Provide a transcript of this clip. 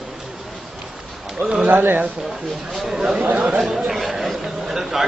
बुला ले यार।